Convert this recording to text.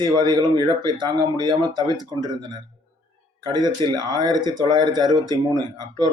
தேசியவாதிகளும் இழப்பை தாங்க முடியாமல் தவித்துக் கொண்டிருந்தனர். கடிதத்தில் 1963 அக்டோபர்.